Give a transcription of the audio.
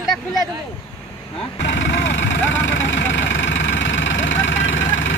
খুলে দেবো। হ্যাঁ।